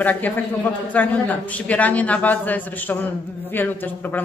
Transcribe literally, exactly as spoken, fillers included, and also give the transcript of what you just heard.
Braki efektów w odchudzaniu, przybieranie na wadze, zresztą wielu też problemów.